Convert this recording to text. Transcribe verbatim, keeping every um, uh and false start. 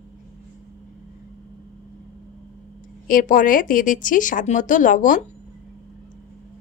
এরপরে দিয়ে দিচ্ছি স্বাদ মতো লবণ।